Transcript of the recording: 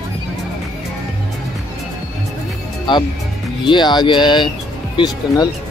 अब ये आ गया है फिश टनल।